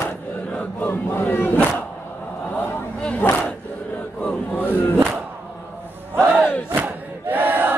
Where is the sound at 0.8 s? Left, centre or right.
Left.